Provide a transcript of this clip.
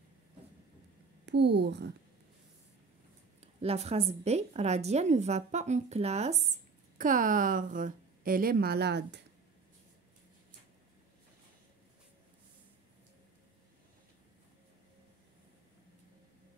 Pour. La phrase B, Radia ne va pas en classe car elle est malade.